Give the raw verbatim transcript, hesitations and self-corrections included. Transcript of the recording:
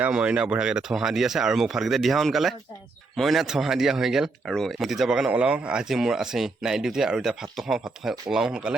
মইনা বঢ়িয়াকৈ এতিয়া থোহা দি আছে আৰু মোক ভাতকেইটা দিয়া সোনকালে। মইনা থোহা দিয়া হৈ গ'ল আৰু মই যাবৰ কাৰণে ওলাওঁ। আজি মোৰ আছে নাইট ডিউটি আৰু এতিয়া ভাতটো খাওঁ, ভাতটো খাই ওলাওঁ সোনকালে।